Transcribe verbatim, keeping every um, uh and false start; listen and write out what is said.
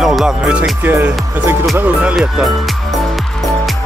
Nollan, men vi tänker, jag tänker låta unga leta.